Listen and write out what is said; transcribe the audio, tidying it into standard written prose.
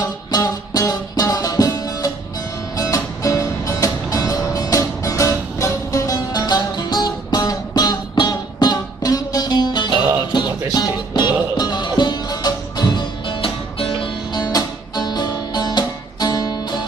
Aa, çok ateşli. Aa.